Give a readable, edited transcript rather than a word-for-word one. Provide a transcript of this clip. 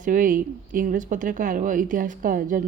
वेळी इंग्रज पत्रकार व इतिहासकार.